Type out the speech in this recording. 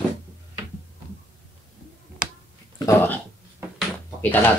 Oh. Pakita natin.